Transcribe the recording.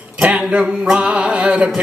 Tandem ride.